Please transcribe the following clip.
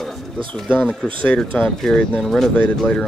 This was done in the Crusader time period and then renovated later